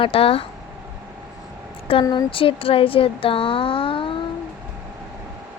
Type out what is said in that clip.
ఇక్కడ నుంచి ట్రై చేద్దాం.